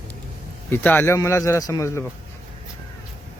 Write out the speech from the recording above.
इथं आल्यावर मला जरा समजलं बघ.